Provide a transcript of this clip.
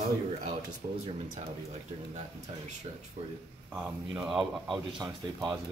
While you were out, just what was your mentality like during that entire stretch for you? I was just trying to stay positive.